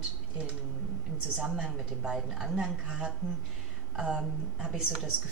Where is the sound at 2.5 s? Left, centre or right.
Centre.